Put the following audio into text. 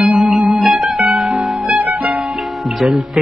जलते।